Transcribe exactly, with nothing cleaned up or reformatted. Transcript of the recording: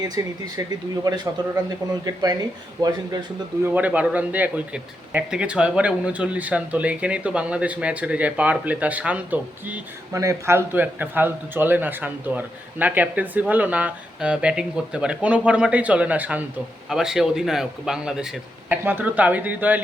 নিয়েছে নীতিশ রেড্ডি দুই ওভারে সতেরো রান দিয়ে কোনো উইকেট পায়নি। ওয়াশিংটন সুন্দর দুই ওভারে বারো রান দিয়ে এক উইকেট। এক থেকে ছয় ওভারে উনচল্লিশ রান তোলে। এখানেই তো বাংলাদেশ ম্যাচ হেরে যায় পাওয়ার প্লে। তার শান্ত কি মানে ফালতু একটা ফালতু, চলে না শান্ত আর, না ক্যাপ্টেন্সি ভালো না ব্যাটিং করতে পারে, কোনো ফরম্যাটেই চলে না শান্ত। আবার সে অধিনায়ক বাংলাদেশের। একমাত্র তাওহিদ হৃদয়।